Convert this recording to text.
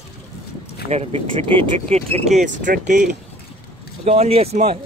Here a bit tricky, tricky, tricky, it's tricky. Only a small.